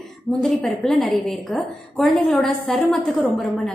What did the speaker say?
முந்திரி பருப்புல நிறையவே இருக்கு. குழந்தைங்களோட சருமத்துக்கு ரொம்ப ரொம்ப